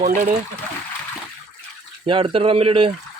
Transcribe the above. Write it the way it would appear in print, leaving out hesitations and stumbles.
കൊണ്ടിട്. ഞാൻ അടുത്ത ഡ്രമ്മിലിട്.